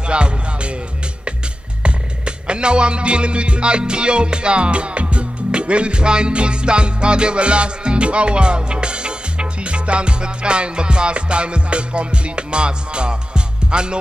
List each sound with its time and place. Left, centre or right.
0.0 s music: right
1.8 s music: right